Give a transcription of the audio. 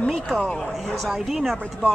Miko, his ID number at the ball.